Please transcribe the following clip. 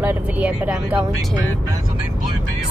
Upload a video, but I'm going to.